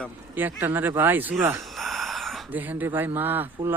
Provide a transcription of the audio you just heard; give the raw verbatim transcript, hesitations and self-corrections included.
একটা না রে ভাই, জোড়া। দেখেন রে ভাই, মা পোলা।